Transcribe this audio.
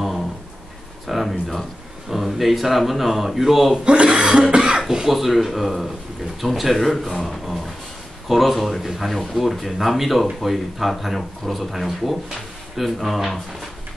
사람입니다. 근데 이 사람은 유럽 곳곳을 이렇게 전체를 걸어서 이렇게 다녔고, 이렇게 남미도 거의 다 걸어서 다녔고, 또.